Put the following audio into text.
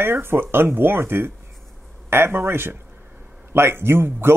For unwarranted admiration. Like, you go